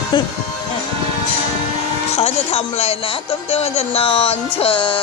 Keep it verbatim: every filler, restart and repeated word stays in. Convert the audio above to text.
เขาจะทำอะไรนะ ตุ้มติ้วมันจะนอนเฉ